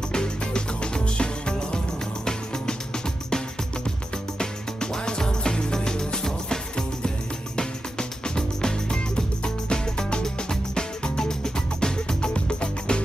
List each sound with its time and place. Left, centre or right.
0.1 s music: left
4.4 s music: centre